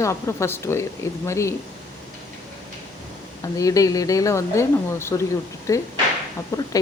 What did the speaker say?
அப்புறம் first wire, இது மாதிரி அந்த இடையில இடையில வந்து நம்ம சொருகி விட்டுட்டு அப்புறம்.